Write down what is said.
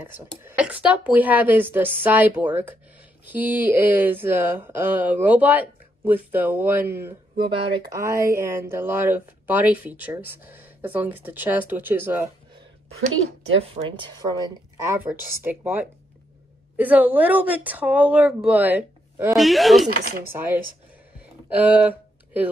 Next one. Next up we have is the Cyborg. He is a robot with the one robotic eye and a lot of body features, as long as the chest, which is pretty different from an average Stikbot. Is a little bit taller, but mostly the same size. His